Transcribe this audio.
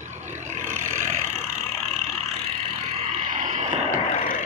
(no speech)